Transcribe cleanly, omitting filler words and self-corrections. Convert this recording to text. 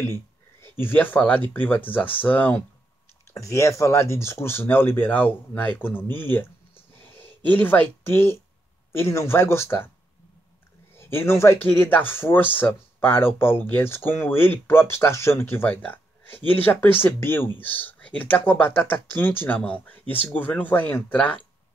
E vier falar de privatização, vier falar de discurso neoliberal na economia, ele não vai gostar. Ele não vai querer dar força para o Paulo Guedes como ele próprio está achando que vai dar. E ele já percebeu isso. Ele está com a batata quente na mão. E esse governo vai entrar.